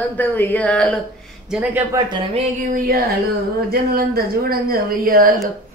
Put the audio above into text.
అంత ఉయ్యాలో, జనక పట్టణమేగి ఉయ్యాలో, జనులంతా చూడంగా ఉయ్యాలో.